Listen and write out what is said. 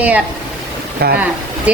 8 ครับ